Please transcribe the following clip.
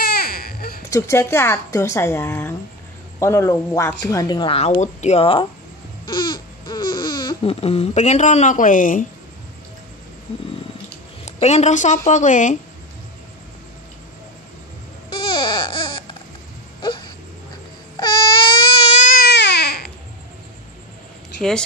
Jogja ki adoh sayang. Kono lho waduh anding laut ya. Pengen rono kowe. Pengen roh sapa kowe? Yes.